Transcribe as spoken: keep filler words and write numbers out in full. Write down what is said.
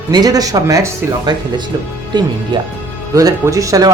নিজেদের সব ম্যাচ শ্রীলঙ্কায় খেলেছিল টিম ইন্ডিয়া। দু হাজার পঁচিশ সালেও।